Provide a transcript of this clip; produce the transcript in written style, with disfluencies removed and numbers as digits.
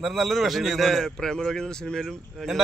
നല്ലൊരു വേഷം ചെയ്യുന്നു. പ്രേമരോഗി എന്ന സിനിമയിലും.